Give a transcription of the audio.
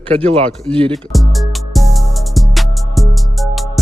Cadillac Lyriq.